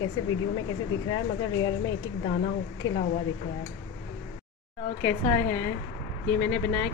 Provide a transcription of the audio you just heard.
कैसे वीडियो में कैसे दिख रहा है, मगर रियल में एक एक दाना खिला हुआ दिख रहा है। और कैसा है ये मैंने बनाया।